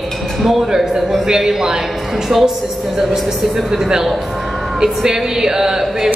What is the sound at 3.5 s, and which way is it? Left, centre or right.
Speech, centre.